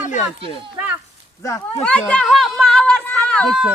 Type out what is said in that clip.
আইছে। যা। যা। ওই দেখো মা ওর ছাও। দেখছো?